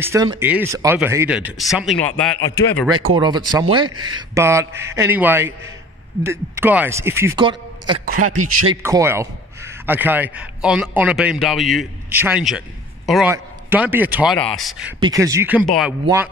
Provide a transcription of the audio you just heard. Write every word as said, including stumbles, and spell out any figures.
System is overheated, something like that. I do have a record of it somewhere, but anyway, guys, if you've got a crappy cheap coil, okay, on, on a B M W, change it. All right, don't be a tight ass, because you can buy one.